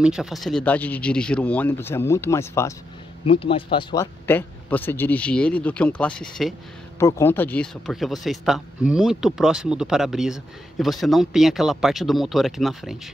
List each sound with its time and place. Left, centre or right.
0.0 s speech: centre